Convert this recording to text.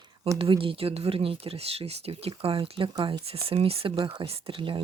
Одведіть, одверніть рашистів, тікають, лякаються, самі себе хай стріляють.